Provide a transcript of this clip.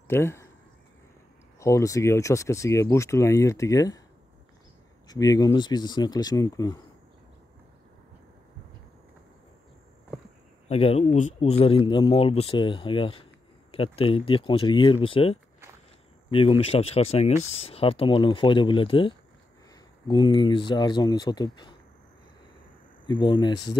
Hovlisiga, uchastkasiga, bo'sh turgan yertiga shu biogumus biznesini qilish mumkin. Agar o'zlaringda mol bo'lsa, agar katta dehqonchilik yer bo'lsa, biogumus ishlab chiqarsangiz har tomonlama foyda bo'ladi. Go'ngingizni arzonga sotib yubormaysiz.